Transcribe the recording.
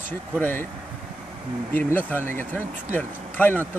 Kore'yi bir millet haline getiren Türklerdir. Tayland'da.